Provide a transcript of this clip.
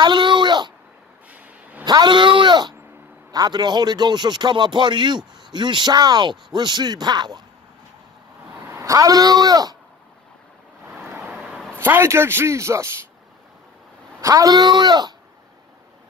Hallelujah. Hallelujah. After the Holy Ghost has come upon you, you shall receive power. Hallelujah. Thank you, Jesus. Hallelujah.